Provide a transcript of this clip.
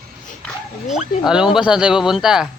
Alam mo ba saan tayo pupunta?